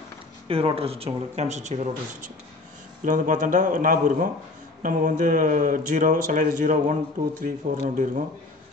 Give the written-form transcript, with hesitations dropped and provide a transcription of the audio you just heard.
இது ரோட்டரி சுவிட்ச் உங்களுக்கு, கேம் சுவிட்ச், இது ரோட்டரி சுவிட்ச். இதில் வந்து பார்த்தோன்னா ஒரு நாப் இருக்கும். நமக்கு வந்து 0 சில இது 0 1 2 3 4 அப்படி இருக்கும்.